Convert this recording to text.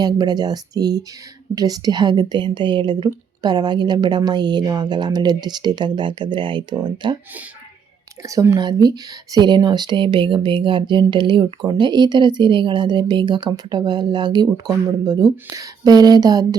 ಆಗಬೇಡ, ಜಾಸ್ತಿ ದೃಷ್ಟಿ ಆಗುತ್ತೆ ಅಂತ ಹೇಳಿದ್ರು. ಪರವಾಗಿಲ್ಲ ಬಿಡಮ್ಮ, ಏನೂ ಆಗಲ್ಲ, ಆಮೇಲೆ ದೃಷ್ಟಿ ತೆಗ್ದು ಹಾಕಿದ್ರೆ ಆಯಿತು ಅಂತ ಸುಮ್ಮನಾದ್ವಿ. ಸೀರೆನೂ ಅಷ್ಟೇ ಬೇಗ ಬೇಗ ಅರ್ಜೆಂಟಲ್ಲಿ ಉಟ್ಕೊಂಡೆ. ಈ ಥರ ಸೀರೆಗಳಾದರೆ ಬೇಗ ಕಂಫರ್ಟಬಲಾಗಿ ಉಟ್ಕೊಂಡ್ಬಿಡ್ಬೋದು. ಬೇರೆದಾದರೆ.